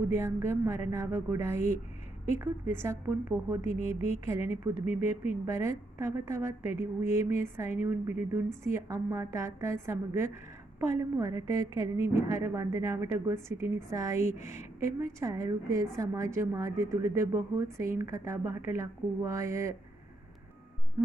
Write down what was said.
උදයංග මරණාවගොඩයි. ඉකුත් වෙසක් පුන් පොහෝ දිනයේදී කැලණි පුදබිමේ පින්බර තව තවත් වැඩි වූයේ මේ සයුනින් බිලිඳුන් සිය අම්මා තාත්තා සමග පළමු වරට කැලණි විහාර වන්දනාවට ගොස් සිටි නිසායි. එම ඡායාරූපය සමාජ මාධ්‍ය තුළද බොහෝ සෙයින් කතාබහට ලක් වූවාය.